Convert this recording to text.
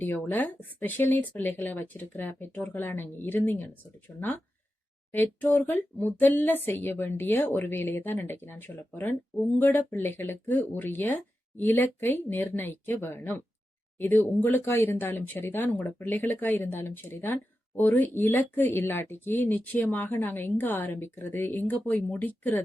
வீடியோவில் special needs பிள்ளைகளை வச்சிருக்கிற பெற்றோர்களாக நீங்கள் இருந்தீங்கன்னு சொல்லி சொன்னால், பெற்றோர்கள் முதல்ல செய்ய வேண்டிய ஒரு வேலையை தான் இன்றைக்கு நான் சொல்ல போகிறேன். உங்களோட பிள்ளைகளுக்கு உரிய இலக்கை நிர்ணயிக்க வேணும். இது உங்களுக்காக இருந்தாலும் சரிதான், உங்களோட பிள்ளைகளுக்காக இருந்தாலும் சரிதான். ஒரு இலக்கு இல்லாட்டிக்கு நிச்சயமாக நாங்கள் எங்கே ஆரம்பிக்கிறது, எங்கே போய் முடிக்கிறது.